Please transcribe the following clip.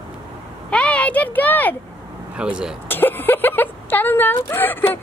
Hey, I did good. How is it? I don't know.